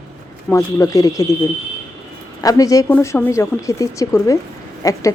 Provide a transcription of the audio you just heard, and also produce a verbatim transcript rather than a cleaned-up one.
মাছগুলোকে রেখে দিবেন। আপনি যে কোনো সময় যখন খেতে ইচ্ছে করবে একটা।